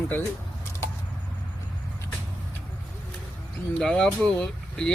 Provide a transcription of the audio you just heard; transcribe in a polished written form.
ఉంటుంది. దాదాపు.